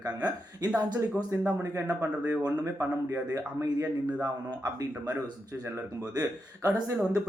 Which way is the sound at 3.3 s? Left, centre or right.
Right.